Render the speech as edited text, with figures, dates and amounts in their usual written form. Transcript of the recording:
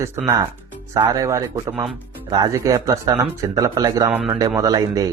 నివసిస్తున్న సారే వారి కుటుంబం రాజకీయ ప్రస్థానం చింతలపల్లె గ్రామం నుండే మొదలైంది.